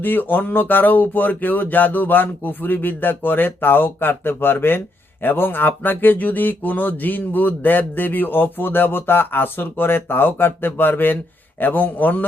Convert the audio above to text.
যদি অন্য কারো উপর কেউ জাদুবান কুফরি বিদ্যা করে তাও কাটতে পারবেন, এবং আপনাকে যদি কোনো জিন ভূত দেব দেবী অপদেবতা আসর করে তাও কাটতে পারবেন, এবং অন্য